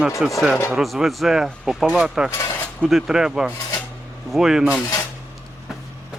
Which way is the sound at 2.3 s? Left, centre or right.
Left.